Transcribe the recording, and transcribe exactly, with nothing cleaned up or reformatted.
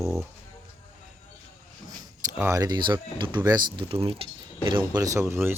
আর এদিকে সব দুটো ব্যাস দুটো মিট এরকম করে সব রয়েছে।